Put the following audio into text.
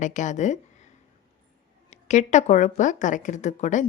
கிடைக்காது. கெட்ட கொழுப்பை கரைக்கிறதுக்கு கூட.